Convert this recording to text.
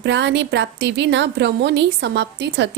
ભ્રાની પ્રાપ્તિ વિના ભ્રમોની સમાપ્તિ થતી.